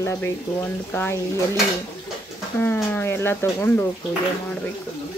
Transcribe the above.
ಬೇಕು, ಒಂದು ಕಾಯಿ ಎಲೆ ಎಲ್ಲ ತಗೊಂಡು ಪೂಜೆ ಮಾಡಬೇಕು.